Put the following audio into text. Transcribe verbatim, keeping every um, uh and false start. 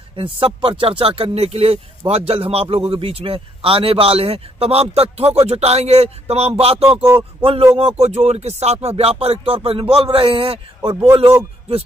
इन सब पर चर्चा करने के लिए बहुत जल्द हम आप लोगों के बीच में आने वाले हैं। तमाम तथ्यों को जुटाएंगे, तमाम बातों को, उन लोगों को जो उनके साथ में व्यापारिक तौर पर इन्वॉल्व रहे हैं और वो लोग जो इस।